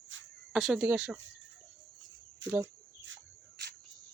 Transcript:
আসো, এদিকে আসো, যাও।